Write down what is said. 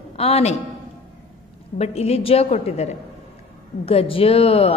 ಆನೆ, ಬಟ್ ಇಲ್ಲಿ ಜ ಕೊಟ್ಟಿದ್ದಾರೆ, ಗಜ.